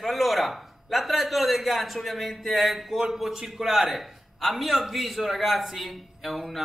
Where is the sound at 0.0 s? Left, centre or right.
Centre.